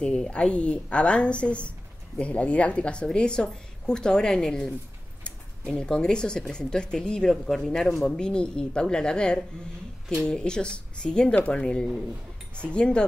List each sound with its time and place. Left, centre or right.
0.0 s speech: centre